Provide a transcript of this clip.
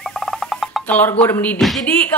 Telur gue udah mendidih. Jadi